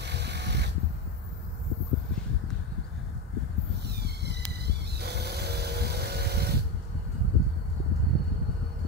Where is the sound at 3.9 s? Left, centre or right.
Right.